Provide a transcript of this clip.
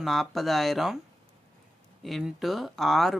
40,000 into 6.